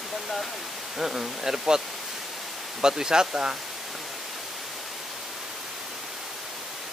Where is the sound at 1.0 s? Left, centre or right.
Centre.